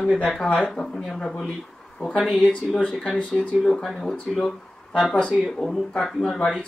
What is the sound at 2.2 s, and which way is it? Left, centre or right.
Speech, centre.